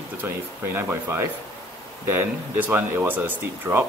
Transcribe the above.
To 29.5. Then this one, it was a steep drop.